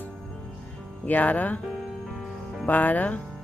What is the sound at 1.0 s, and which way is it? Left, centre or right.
Speech, left.